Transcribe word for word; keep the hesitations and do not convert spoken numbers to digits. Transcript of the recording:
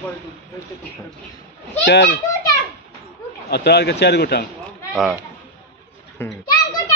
चार आ तोरा के चारि गो टांग। हाँ।